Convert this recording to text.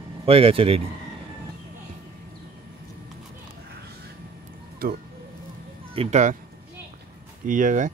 হয়ে গেছে রেডি। তো এটা এই জায়গায়।